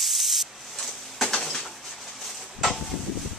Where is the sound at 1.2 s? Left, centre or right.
Centre.